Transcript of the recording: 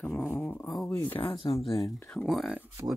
Come on. Oh, we got something. What? What?